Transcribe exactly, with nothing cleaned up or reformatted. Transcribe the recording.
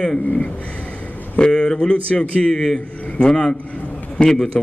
Е, Революція в Києві, вона нібито.